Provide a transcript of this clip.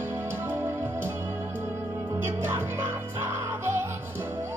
You got my father.